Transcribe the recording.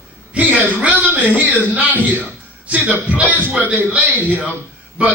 He has risen and he is not here. See, the place where they laid him, but